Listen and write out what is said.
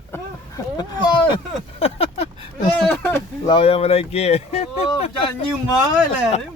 เรายังไม่ได้เก้ โอ้ จะยิ้มมาเลย